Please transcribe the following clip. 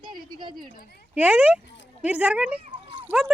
ఏది? మీరు జరగండి.